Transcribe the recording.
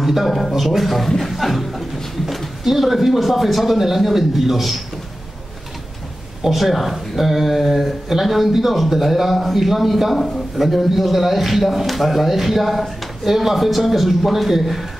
Quitado las ovejas, ¿no? Y el recibo está fechado en el año 22. O sea, el año 22 de la era islámica, el año 22 de la Hégira. La Hégira es la fecha en que se supone que